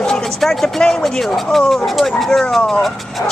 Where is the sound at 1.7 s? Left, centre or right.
Centre.